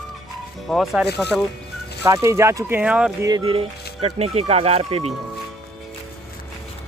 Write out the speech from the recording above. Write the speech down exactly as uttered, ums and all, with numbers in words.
बहुत सारे फसल काटे जा चुके हैं और धीरे धीरे कटने के कगार पे भी हैं।